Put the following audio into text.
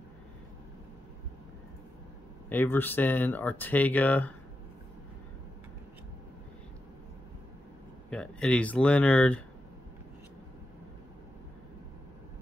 Averson, Artega. Got Eddie's Leonard.